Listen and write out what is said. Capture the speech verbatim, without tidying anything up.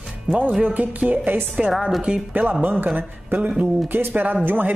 Vamos ver o que que é esperado aqui pela banca, né? Pelo, do que é esperado de uma